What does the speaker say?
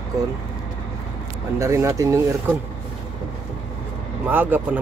Aircon. Andarin natin yung aircon. Maaga pa naman.